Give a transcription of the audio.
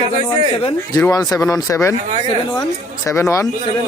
717। 01717। 71। 71।